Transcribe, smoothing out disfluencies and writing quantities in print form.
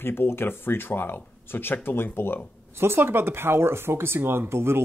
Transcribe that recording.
People get a free trial, so check the link below. So let's talk about the power of focusing on the little